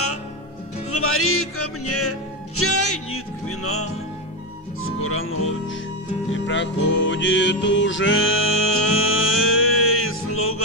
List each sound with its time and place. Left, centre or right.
0.9 s music: left